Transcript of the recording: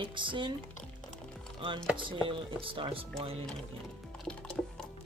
Mixing until it starts boiling again.